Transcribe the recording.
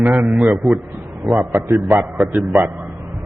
นั้นเมื่อพูดว่าปฏิบัติปฏิบัติ